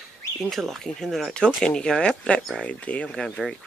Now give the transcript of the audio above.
Into Lockington that I took, and you go up that road there. I'm going very